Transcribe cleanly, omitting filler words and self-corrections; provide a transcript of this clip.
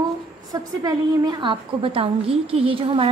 सबसे पहले ये मैं आपको बताऊंगी कि ये जो हमारा